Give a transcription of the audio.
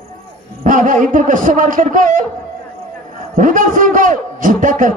बाबा इंद्र को स्मरण को रुदल सिंह को जिंदा कर।